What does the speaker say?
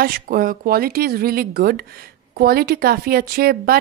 Quality is really good, quality काफ़ी अच्छी है, बट।